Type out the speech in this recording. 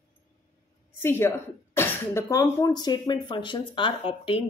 See here, the compound statement functions are obtained